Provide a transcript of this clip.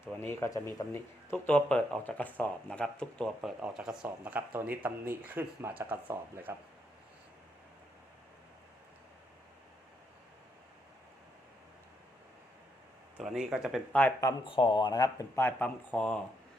ตัวนี้ก็จะมีตำหนิทุกตัวเปิดออกจากกระสอบนะครับ ทุกตัวเปิดออกจากกระสอบนะครับ ตัวนี้ตำหนิขึ้นมาจากกระสอบเลยครับ ตัวนี้ก็จะเป็นป้ายปั๊มคอนะครับ เป็นป้ายปั๊มคอ